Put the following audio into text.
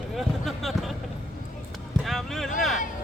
อาร์มลื่นนะน่ะ